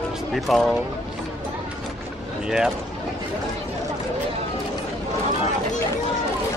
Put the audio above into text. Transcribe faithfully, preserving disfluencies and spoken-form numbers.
There's people. Yep.